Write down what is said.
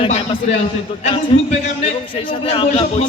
বাকি করে আছে। এখন ঢুকবে কেমনে? এবং সেই সাথে আমরা।